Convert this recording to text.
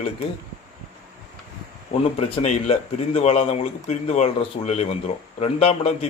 ஒன்றும் பிரச்சனை இல்லை. பிரிந்து வாழாதவங்களுக்கு பிரிந்து வாழ்கிற சூழ்நிலை வந்துடும். ரெண்டாம் இடம்.